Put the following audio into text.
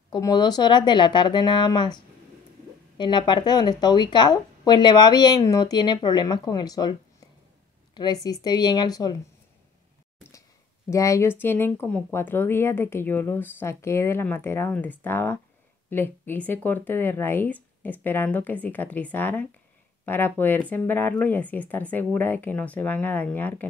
Como 2 horas de la tarde nada más. En la parte donde está ubicado, pues le va bien, no tiene problemas con el sol. Resiste bien al sol. Ya ellos tienen como 4 días de que yo los saqué de la matera donde estaba. Les hice corte de raíz, esperando que cicatrizaran para poder sembrarlo y así estar segura de que no se van a dañar.